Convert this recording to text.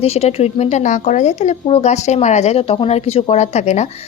সেটা ট্রিটমেন্টটা না করা যায় তাহলে পুরো গাছটাই মারা যায়, তো তখন আর কিছু করার থাকে না।